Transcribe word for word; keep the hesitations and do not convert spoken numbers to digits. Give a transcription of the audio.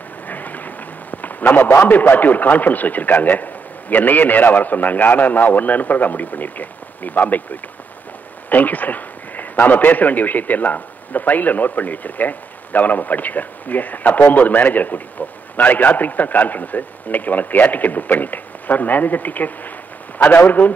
நம்ம பாம்பே பார்ட்டி ஒரு கான்ஃபரன்ஸ் வச்சிருக்காங்க. என்னையே நேரா வர சொன்னாங்க. ஆனா நான் ஒன்னு அனுப்புறதா முடிவு பண்ணிருக்கேன். நீ பாம்பேக்கு போயிட்டு. Thank you sir. நாம பேச வேண்டிய விஷயத்தை எல்லாம் இந்த ஃபைல நோட் பண்ணி வச்சிருக்கேன், கவனமா படிச்சுக்க. நான் போகும்போது மேனேஜரை கூட்டிட்டு போ. நாளைக்கு ராத்திரிக்கு தான் கான்ஃபரன்ஸ். இன்னைக்கு உனக்கு ஏர் டிக்கெட் புக் பண்ணிட்டேன். Sir, manager ticket அது அவருக்கு.